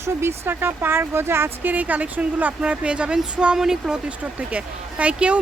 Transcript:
120 টাকা পার গজে আজকের এই কালেকশনগুলো আপনারা পেয়ে যাবেন সোয়ামণি ক্লথ স্টোর থেকে। তাই কেউ